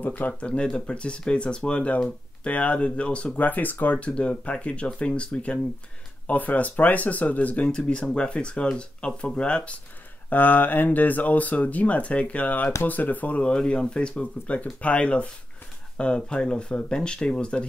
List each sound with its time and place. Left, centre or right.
0.0 s speech: left
0.3 s speech: left
3.4 s speech: left
4.0 s speech: left
7.6 s speech: centre
10.3 s speech: left
13.4 s speech: centre